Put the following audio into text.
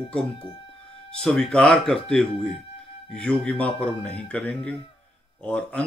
हुक्म को स्वीकार करते हुए योगी महापर्व नहीं करेंगे और।